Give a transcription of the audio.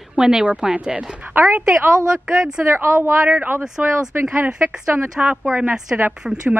when they were planted. All right, they all look good. So they're all watered. All the soil's been kind of fixed on the top where I messed it up from too much.